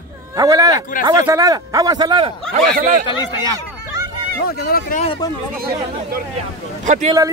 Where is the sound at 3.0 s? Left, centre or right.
Centre.